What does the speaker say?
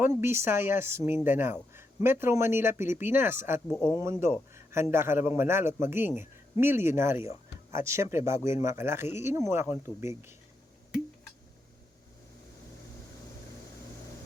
Visayas, Mindanao, Metro Manila, Pilipinas at buong mundo. Handa ka na bang manalo at maging milyonaryo? At syempre bago yan mga kalaki, iinom muna ako ng tubig.